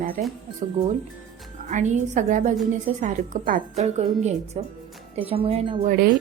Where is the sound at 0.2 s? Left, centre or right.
Right.